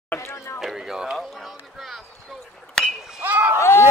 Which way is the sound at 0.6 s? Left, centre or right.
Centre.